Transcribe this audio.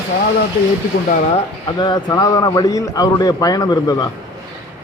சனாதனத்தை ஏற்றுக்கொண்டாரா? அந்த சனாதன வழியில் அவருடைய பயணம் இருந்ததா?